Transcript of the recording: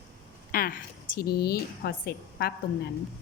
อ่ะ ทีนี้พอเสร็จปั๊บตรงนั้น